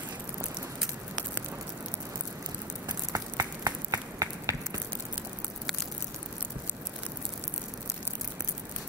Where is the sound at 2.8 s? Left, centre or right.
Right.